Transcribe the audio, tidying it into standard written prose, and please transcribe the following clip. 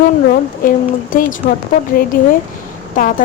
রোদ, এর মধ্যেই ঝটপট রেডি হয়ে তাড়াতাড়ি।